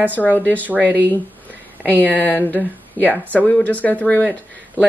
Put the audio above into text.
Casserole dish ready, and yeah, so we will just go through it.